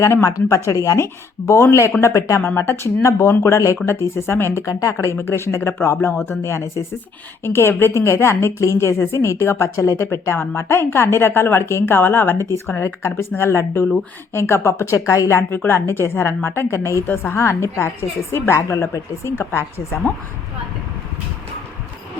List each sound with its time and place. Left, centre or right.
0.0 s a woman's voice: left
5.1 s a woman's voice: left